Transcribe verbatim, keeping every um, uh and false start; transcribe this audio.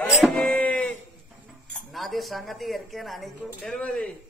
నాది సంగతి ఎరికేనా నీకు? తెలియదు.